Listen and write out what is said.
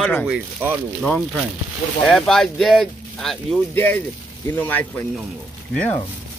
Always, always. Long time. If I dead, you dead, you know my friend no more. Yeah.